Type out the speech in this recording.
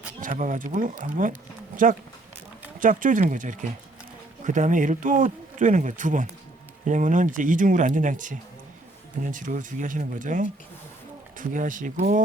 잡아가지고 한번 쫙 쫙 조여주는 거죠. 이렇게. 그 다음에 얘를 또 조이는 거예요. 두 번. 왜냐면은 이제 이중으로 안전장치로 두 개 하시는 거죠. 두 개 하시고.